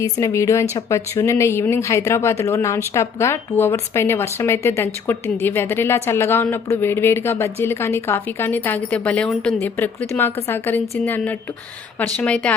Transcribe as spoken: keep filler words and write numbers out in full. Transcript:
తీసిన వీడియో అని చెప్పొచ్చు. నిన్న ఈవినింగ్ హైదరాబాద్లో నాన్ స్టాప్గా టూ అవర్స్ పైనే వర్షం అయితే దంచుకొట్టింది. వెదర్ ఇలా చల్లగా ఉన్నప్పుడు వేడివేడిగా బజ్జీలు కానీ కాఫీ కానీ తాగితే భలే ఉంటుంది. ప్రకృతి మాకు సహకరించింది అన్నట్టు వర్షం అయితే.